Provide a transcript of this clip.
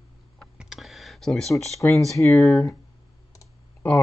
So let me switch screens here. All